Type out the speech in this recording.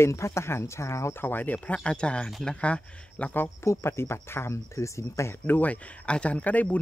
เป็นภัตตาหารเช้าถวายแด่พระอาจารย์นะคะ แล้วก็ผู้ปฏิบัติธรรมถือศีลแปดด้วย อาจารย์ก็ได้บุญ